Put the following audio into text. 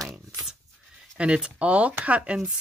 And it's all cut and